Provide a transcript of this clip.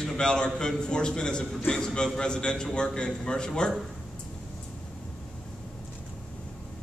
About our code enforcement as it pertains to both residential work and commercial work.